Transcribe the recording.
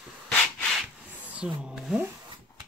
So.